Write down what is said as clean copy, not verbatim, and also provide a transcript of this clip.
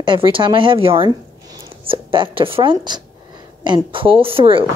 every time I have yarn. So back to front and pull through.